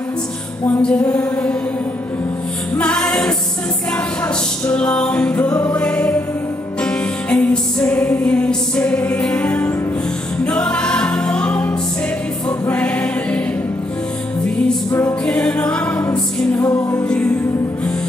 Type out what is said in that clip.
Wonder. My innocence got hushed along the way. And you say, and you say, no, I won't take you for granted. These broken arms can hold you.